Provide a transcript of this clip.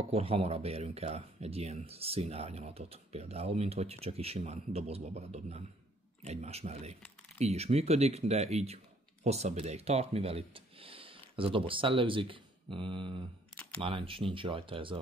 Akkor hamarabb érünk el egy ilyen színárnyalatot például, mint hogyha csak is simán dobozba beledobnám egymás mellé. Így is működik, de így hosszabb ideig tart, mivel itt ez a doboz szellőzik, már nincs rajta ez.